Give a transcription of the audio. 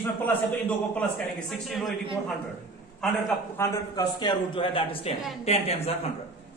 में प्लस है तो इन दो को प्लस करेंगे, 16 और 84 100, 100 का स्क्वायर रूट जो है that is 10, 10 10 are 100।